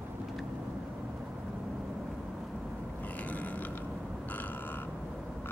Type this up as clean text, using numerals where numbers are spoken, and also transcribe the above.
(no speech)